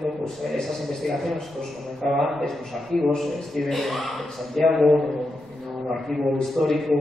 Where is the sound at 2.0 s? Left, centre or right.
Centre.